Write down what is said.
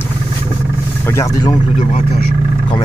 Regardez l'angle de braquage, quand même.